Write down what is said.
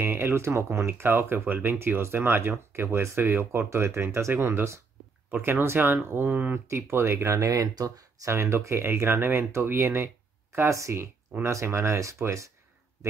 El último comunicado, que fue el 22 de mayo, que fue este video corto de 30 segundos, porque anunciaban un tipo de gran evento sabiendo que el gran evento viene casi una semana después de.